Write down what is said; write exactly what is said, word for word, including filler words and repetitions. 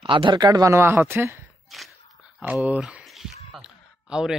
आधार card बनवा होते और और।